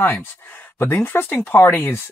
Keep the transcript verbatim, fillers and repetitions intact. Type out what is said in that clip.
Times. But the interesting part is